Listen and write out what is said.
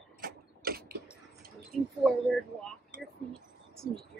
Looking forward, walk your feet to meet your